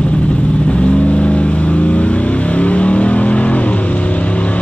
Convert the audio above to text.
(no speech)